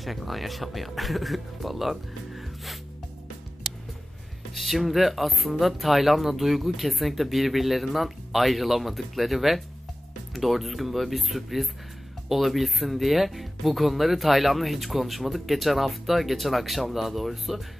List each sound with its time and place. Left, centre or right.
0.0 s speech: centre
4.6 s speech: centre